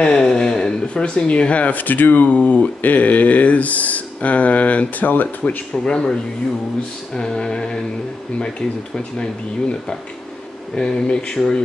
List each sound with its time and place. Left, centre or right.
0.0 s speech: left
5.9 s speech: left
7.2 s speech: centre